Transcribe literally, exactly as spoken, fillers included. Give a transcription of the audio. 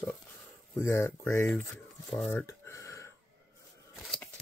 So we got Graveyard.